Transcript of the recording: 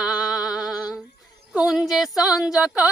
କୁଞ୍ଜେ ସଞ୍ଜ।